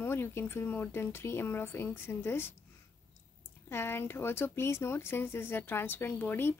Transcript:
More, you can fill more than 3 ml of inks in this. And also please note, since this is a transparent body,